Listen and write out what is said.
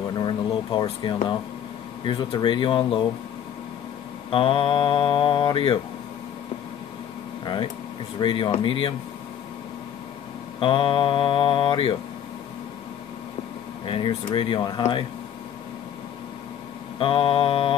And we're in the low power scale now. Here's what the radio on low. Audio. Alright, here's the radio on medium. Audio. And here's the radio on high.